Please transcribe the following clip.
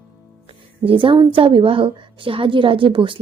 जिजाऊंचा विवाह शहाजीराजे भोसले.